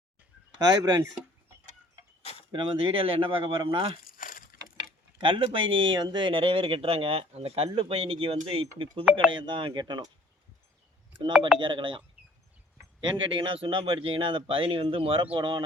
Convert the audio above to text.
Hi friends, இப்போ நம்ம இந்த வீடியோவில் என்ன பார்க்க போகிறோம்னா, கல் பயணி வந்து நிறைய பேர் கட்டுறாங்க. அந்த கல் பயணிக்கு வந்து இப்படி புது கலையம் தான் கட்டணும். சுண்ணாம்பு அடிக்கிற கலையம். ஏன்னு கேட்டிங்கன்னா, சுண்ணாம்பு அடிச்சிங்கன்னா அந்த பயணி வந்து முறை போடும்.